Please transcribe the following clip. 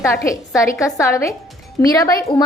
Tathe, Sarika Salve, Mirabai Uma.